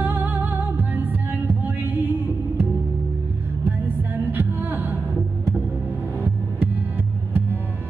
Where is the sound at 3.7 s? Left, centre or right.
Right.